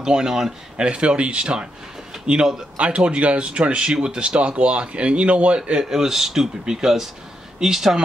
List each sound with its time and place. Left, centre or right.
0.0 s speech: centre
0.8 s speech: right
5.9 s speech: centre